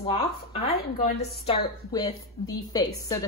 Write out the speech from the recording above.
Sloth, I am going to start with the face. So to